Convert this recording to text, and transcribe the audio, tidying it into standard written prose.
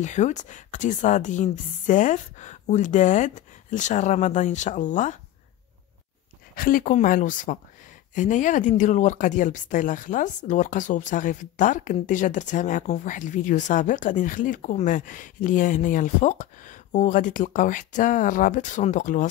الحوت اقتصاديين بزاف ولذاذ لشهر رمضان ان شاء الله. خليكم مع الوصفة. هنايا غادي نديروا الورقة ديال البسطيله. خلاص الورقة صوبتها غير في الدار، كنت déjà درتها معكم في واحد الفيديو سابق، غادي نخلي لكم lien هنايا الفوق وغادي تلقاو حتى الرابط في صندوق الوصف.